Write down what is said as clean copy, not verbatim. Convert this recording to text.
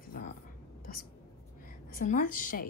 Look at that. That's a nice shade.